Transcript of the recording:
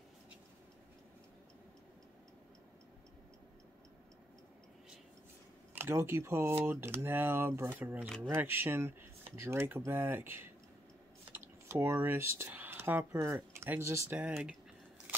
Gokipole, Danelle, Breath of Resurrection, Dracoback, Forest, Hopper, Exostag.